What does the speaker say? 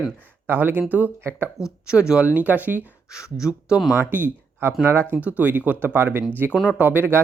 তাহলে কিন্তু একটা উচ্চ জল নিকাশি যুক্ত মাটি আপনারা কিন্তু তৈরি করতে পারবেন। যে কোনো টবের গাছ।